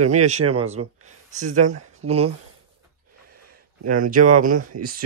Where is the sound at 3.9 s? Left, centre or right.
Centre.